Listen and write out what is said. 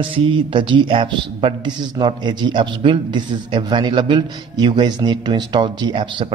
See the GApps, but this is not a GApps build, this is a vanilla build. You guys need to install GApps.